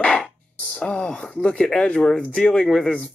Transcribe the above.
Oh, look at Edgeworth dealing with his